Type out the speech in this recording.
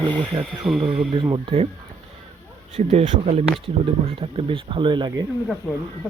বসে আছে সুন্দর রোদের মধ্যে। শীতের সকালে মিষ্টি রোদে বসে থাকতে বেশ ভালোই লাগে।